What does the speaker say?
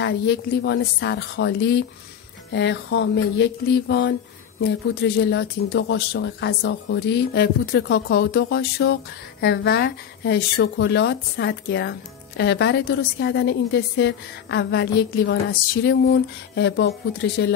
یک لیوان سرخالی، خامه یک لیوان، پودر ژلاتین 2 قاشق غذاخوری، پودر کاکائو 2 قاشق و شکلات 100 گرم. برای درست کردن این دسر اول یک لیوان از شیرمون با پودر.